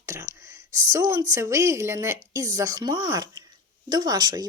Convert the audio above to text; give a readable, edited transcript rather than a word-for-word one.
Сонце вигляне із-за хмар до вашої.